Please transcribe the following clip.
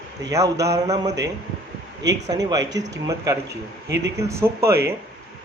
तर ह्या उदाहरणामध्ये एक्स आणि वायचीच किंमत काढायची आहे. हे देखील सोपं आहे.